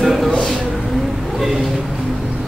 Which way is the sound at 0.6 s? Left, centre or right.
Centre.